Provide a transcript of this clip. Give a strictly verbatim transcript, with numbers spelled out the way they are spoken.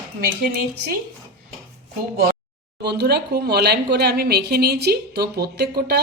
মেখে নিচ্ছি। খুব গরম বন্ধুরা, খুব মোলায়েম করে আমি মেখে নিয়েছি। তো প্রত্যেক কটা।